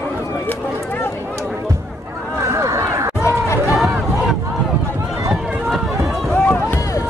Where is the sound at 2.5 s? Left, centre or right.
Right.